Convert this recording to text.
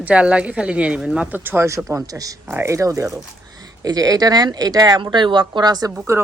যার লাগে খালি নিয়ে নেবেন, মাত্র 650। আর এটাও দিয়ে দাও। এই যে এইটা নেন, এটা এমব্রয়ডারি ওয়ার্ক করা আছে বুকের।